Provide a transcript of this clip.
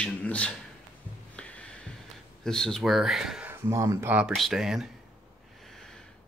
This is where Mom and Pop are staying.